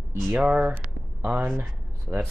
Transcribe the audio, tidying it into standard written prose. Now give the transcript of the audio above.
ER on, so that's